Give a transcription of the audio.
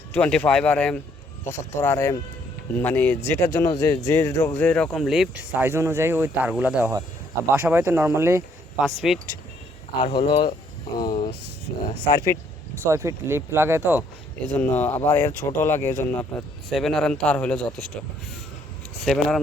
25 RM, 75 RM, মানে যেটার জন্য যে যে রকম লিফট সাইজ অনুযায়ী ওই তারগুলো দেওয়া হয়। আর বাসা বাড়িতে normally 5 fit আর হলো 4 fit 6 fit lift লাগে, তো এই জন্য আবার এর ছোটো লাগে, এই জন্য আপনার 7 RM তার হলে যথেষ্ট। 7 RM।